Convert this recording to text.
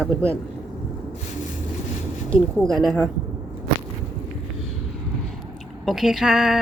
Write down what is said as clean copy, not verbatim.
เพื่อนๆ กินคู่กันนะคะ โอเคค่ะ